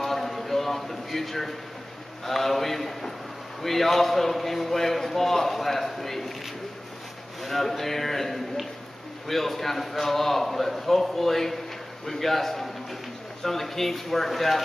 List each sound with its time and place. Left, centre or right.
0.0 s a sound: centre
2.2 s a man's voice: centre
7.4 s a man's voice: centre